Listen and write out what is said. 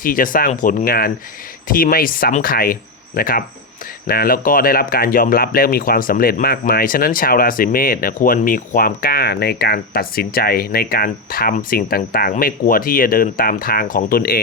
ที่จะสร้างผลงานที่ไม่ซ้ำใครนะครับ นะแล้วก็ได้รับการยอมรับและมีความสำเร็จมากมาย ฉะนั้นชาวราศีเมษนะควรมีความกล้าในการตัดสินใจในการทำสิ่งต่างๆ ไม่กลัวที่จะเดินตามทางของตนเอง